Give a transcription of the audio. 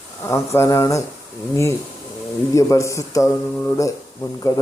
ആക്കാനാണ് ഇനി വിദ്യാഭ്യാസ സ്ഥാപനങ്ങളുടെ മുൻഗണന.